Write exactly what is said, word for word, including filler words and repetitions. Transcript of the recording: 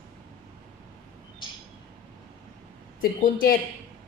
สิบคูณเจ็ด